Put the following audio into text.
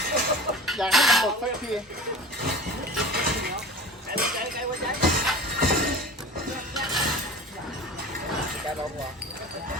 อยากให้มันหมดสักที ใจใจใจใจ